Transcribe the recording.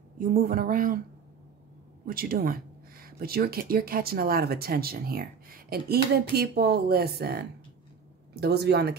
You moving around? What you doing? But you're catching a lot of attention here. And even people, listen, those of you on the